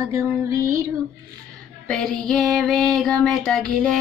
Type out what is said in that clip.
వీరు. పెరిగే వేగమే తగిలే.